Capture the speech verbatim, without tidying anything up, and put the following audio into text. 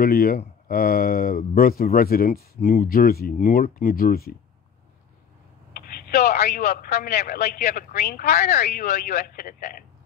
Uh, birth of residence, New Jersey, Newark, New Jersey. So are you a permanent, like, do you have a green card or are you a U S citizen?